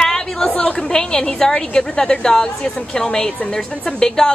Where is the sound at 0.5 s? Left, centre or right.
Left.